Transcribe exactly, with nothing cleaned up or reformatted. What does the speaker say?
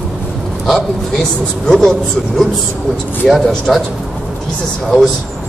Haben Dresdens Bürger zu Nutz und Ehr der Stadt dieses Haus